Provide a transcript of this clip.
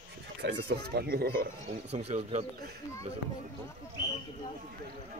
Tady se z toho spadnu, vole. On se musí rozbíhat.